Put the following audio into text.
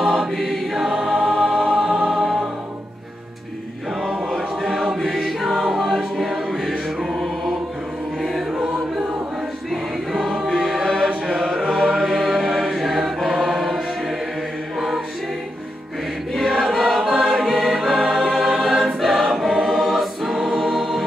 Bijau. Bijau aš dėl miškų ir upių, aš bijau, ežerai ir paukščiai, kaip jie dabar gyvens be mūsų.